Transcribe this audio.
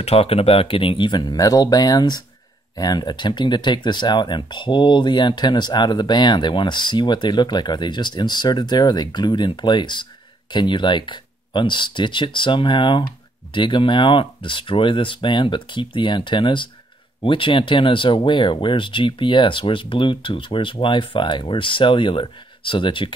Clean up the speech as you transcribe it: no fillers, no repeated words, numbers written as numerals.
Talking about getting even metal bands and attempting to take this out and pull the antennas out of the band. They want to see what they look like. Are they just inserted there? Are they glued in place? Can you, like, unstitch it somehow? Dig them out, destroy this band, but keep the antennas? Which antennas are where? Where's GPS? Where's Bluetooth? Where's Wi-Fi? Where's cellular? So that you